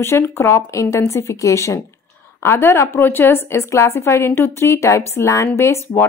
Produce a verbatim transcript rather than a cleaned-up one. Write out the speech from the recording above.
Crop intensification. Other approaches is classified into three types: land-based, water.